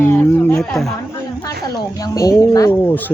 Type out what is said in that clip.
แม้แต่ หมอนอิงผ้าโสร่งยังมี โอ้ เห็นไหม